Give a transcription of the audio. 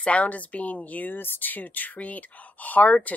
Sound is being used to treat hard to